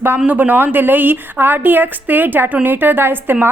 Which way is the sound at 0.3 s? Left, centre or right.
Right.